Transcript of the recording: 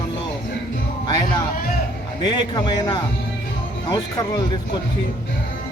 ఆయన అనేకమైన సంస్కరణలు తీసుకొచ్చి.